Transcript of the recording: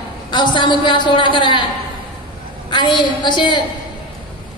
हांव सामूहिक विवाह सोहळा करा आणि असे.